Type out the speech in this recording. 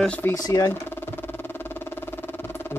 First VCO.